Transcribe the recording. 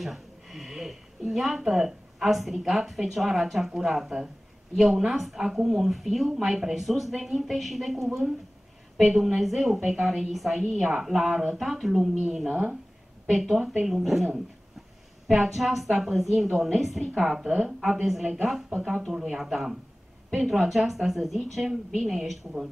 Iată, a strigat Fecioara cea curată, eu nasc acum un fiu mai presus de minte și de cuvânt, pe Dumnezeu pe care Isaia l-a arătat lumină, pe toate luminând. Pe aceasta păzind-o nestricată, a dezlegat păcatul lui Adam. Pentru aceasta să zicem, bine ești cuvântat.